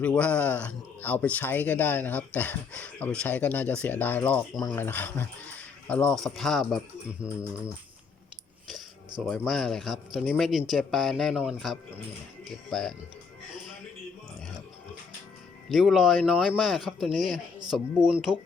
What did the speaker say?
หรือว่าเอาไปใช้ก็ได้นะครับ แต่เอาไปใช้ก็น่าจะเสียดายลอกมั่งนะครับ ลอกสภาพแบบอื้อหือ สวยมากเลยครับ ตัวนี้ Made in Japan แน่นอนครับนี่ Japan นี่ครับ ริ้วรอยน้อยมากครับตัวนี้สมบูรณ์ทุก